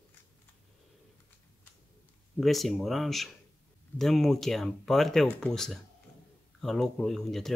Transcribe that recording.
Găsim oranj, dăm muchia în partea opusă a locului unde trebuie.